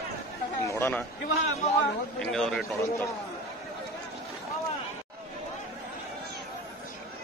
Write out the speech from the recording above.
ನೋಡೋಣ ಹೆಂಗದವ್ರ ರೇಟ್ ನೋಡೋಣ.